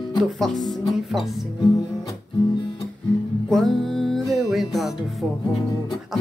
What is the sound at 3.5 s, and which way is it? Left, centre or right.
Music, centre.